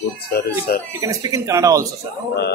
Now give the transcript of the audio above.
Good service, sir. You can speak in Kannada also, sir.